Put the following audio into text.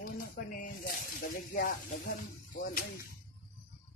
Puno ka ni baligya daghan kuan ay.